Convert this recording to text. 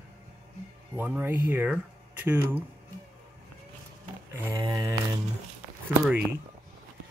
One right here, two, and three.